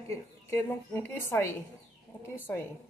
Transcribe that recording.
Que não quis sair. Não quis sair.